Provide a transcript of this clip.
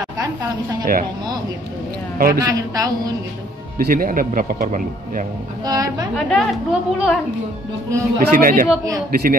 Kan kalau misalnya promo gitu. Ya. Kalau di akhir tahun gitu. Di sini ada berapa korban, Bu? Yang korban ada 20-an. Di sini aja. 20. Di sini.